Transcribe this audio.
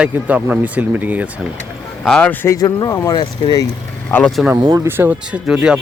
কিন্তু আপনার মিছিল মিটিংয়ে গেছেন। আর সেই জন্য আমার আজকের এই আলোচনার মূল বিষয় হচ্ছে, যদি